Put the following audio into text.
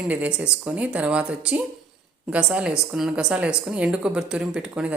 వేసేసుకొని తర్వాత వచ్చి గసాలు వేసుకున్నాను. గసాలు వేసుకుని ఎండు కొబ్బరి తురిమి పెట్టుకొని.